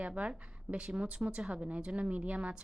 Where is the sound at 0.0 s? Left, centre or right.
Right.